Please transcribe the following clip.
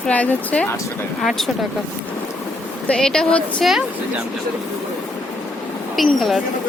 Price হচ্ছে 800 টাকা। 800 টাকা। তো এটা হচ্ছে পিঙ্ক কালার।